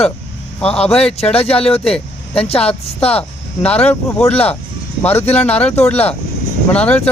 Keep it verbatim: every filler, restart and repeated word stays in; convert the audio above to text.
अभय छेडाजी आले होते, त्यांच्या हस्ता नारळ फोडला, मारुतीला नारळ तोडला, नारळ.